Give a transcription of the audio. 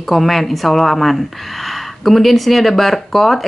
Komen, insya Allah aman. Kemudian di sini ada barcode.